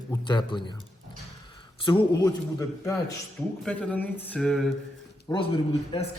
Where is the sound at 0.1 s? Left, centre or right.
Centre.